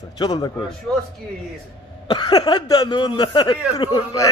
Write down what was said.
Что там такое? Расчески есть. Да ну на.